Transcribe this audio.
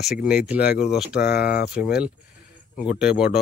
ଆସିକି ନେଇଥିଲେ ଆଗରୁ 10ଟା ଫିମେଲ୍, ଗୋଟେ ବଡ଼।